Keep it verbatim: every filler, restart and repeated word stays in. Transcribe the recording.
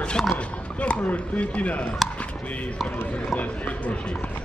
Thomas Topher Klinkina. Please come to the front desk for your score sheet.